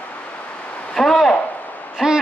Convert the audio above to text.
その地